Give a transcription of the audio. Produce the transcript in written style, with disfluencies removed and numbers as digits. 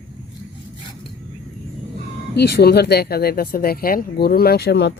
কি সুন্দর দেখা যাইতেছে দেখেন, গরুর মাংসের মতো।